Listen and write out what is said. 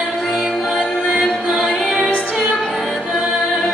We would live the years together.